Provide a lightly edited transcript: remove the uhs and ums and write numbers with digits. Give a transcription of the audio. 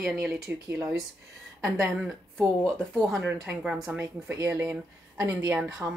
Nearly 2 kilos. And then for the 410 grams I'm making for Elin, and in the end how